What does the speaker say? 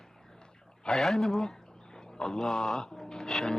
Hayal mi bu? Allah! Şen.